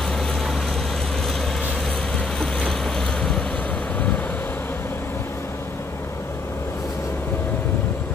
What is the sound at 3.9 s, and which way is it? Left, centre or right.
Vehicle, left.